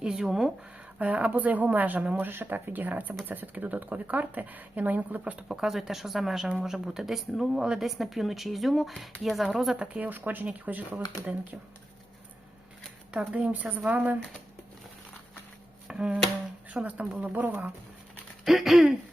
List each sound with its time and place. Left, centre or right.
0.0 s speech: centre
0.9 s speech: right
5.5 s speech: centre
9.7 s speech: right
10.1 s speech: right
13.1 s speech: right
15.9 s a sound: centre
16.6 s speech: right
18.4 s speech: centre